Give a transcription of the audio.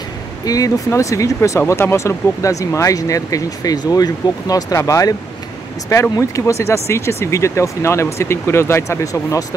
E no final desse vídeo, pessoal, vou estar mostrando um pouco das imagens, né, do que a gente fez hoje, um pouco do nosso trabalho. Espero muito que vocês assistam esse vídeo até o final, né? Você tem curiosidade de saber sobre o nosso